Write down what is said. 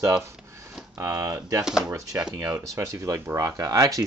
Stuff. Definitely worth checking out, especially if you like Baraka. I actually